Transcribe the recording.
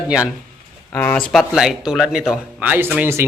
Yan, spotlight tulad nito, maayos naman yung